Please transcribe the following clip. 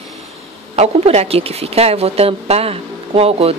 Algum buraquinho que ficar, eu vou tampar com algodão.